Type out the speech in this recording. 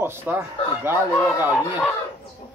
Postar o galo ou a galinha.